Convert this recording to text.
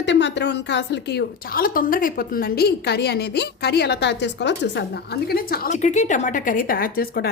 అయితే మాత్రం ఇంకా అసలుకి చాలా తొందరగా అయిపోతుందండి ఈ కర్రీ అనేది. కర్రీ ఎలా తయారు చేసుకోవాలో చూసేద్దాం. అందుకనే చాలా చిక్కుడుకాయ టమాటా కర్రీ తయారు చేసుకోవడానికి.